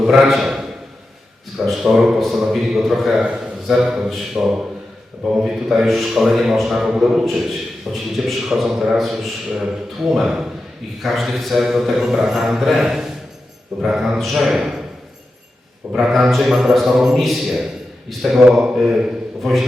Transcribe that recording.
Bracia z klasztoru postanowili go trochę zepchnąć, bo mówi, tutaj już w szkole nie można w ogóle uczyć, bo ci ludzie przychodzą teraz już tłumem i każdy chce do tego brata André, do brata Andrzeja. Bo brat Andrzej ma teraz nową misję i z tego woźnego.